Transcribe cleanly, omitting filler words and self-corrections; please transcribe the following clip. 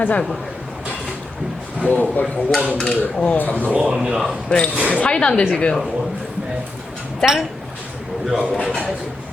하자고. 너 빨리 경고하는데 어. 안 먹어. 그래, 사이다인데 지금. 짠! 우리가.